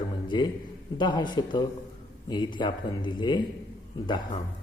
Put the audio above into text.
म्हणजे 10 शतक. इथे आपण दिले 10.